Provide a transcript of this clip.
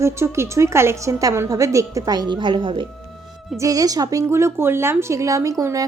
কিছুই কালেকশন তেমনভাবে দেখতে পাইনি ভালোভাবে। যে যে শপিংগুলো করলাম সেগুলো আমি কোনো।